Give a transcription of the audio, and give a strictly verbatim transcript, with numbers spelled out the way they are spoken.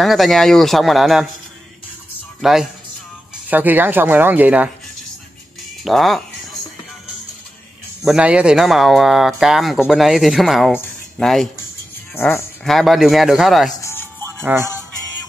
Gắn cái tai nghe vô xong rồi nè anh em. Đây, sau khi gắn xong rồi nó gì nè. Đó. Bên đây thì nó màu cam, còn bên đây thì nó màu này. Đó, hai bên đều nghe được hết rồi. À.